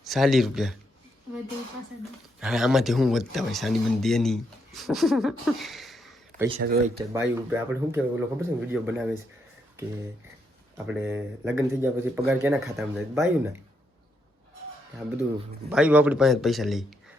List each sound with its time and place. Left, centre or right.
0.0 s speech: centre
2.4 s speech: centre
6.7 s speech: right
7.1 s speech: centre
10.8 s speech: centre
15.7 s speech: centre